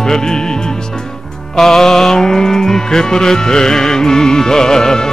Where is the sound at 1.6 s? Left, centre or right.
Centre.